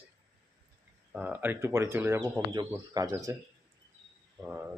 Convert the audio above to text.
আর একটু পরে চলে যাব, হোমযজ্ঞর কাজ আছে।